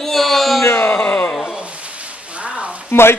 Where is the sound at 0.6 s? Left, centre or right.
Left.